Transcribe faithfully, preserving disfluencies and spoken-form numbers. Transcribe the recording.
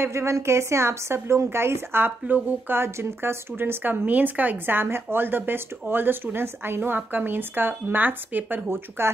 Everyone, कैसे हैं आप सब लोग। गाइज आप लोगों का जिनका स्टूडेंट्स का मेंस का एग्जाम है, all the best to all the students. I know आपका मेंस का मैथ्स पेपर हो चुका।